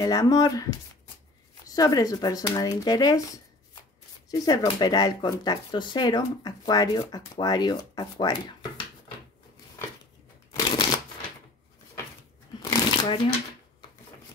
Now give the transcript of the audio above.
El amor, sobre su persona de interés, si se romperá el contacto cero, Acuario, Acuario, Acuario. Acuario.